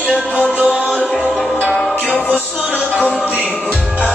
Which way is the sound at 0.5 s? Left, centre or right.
Right.